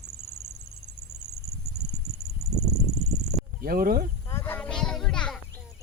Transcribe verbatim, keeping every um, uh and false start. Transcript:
ఎవరు?